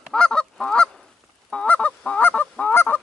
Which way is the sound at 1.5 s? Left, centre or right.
Centre.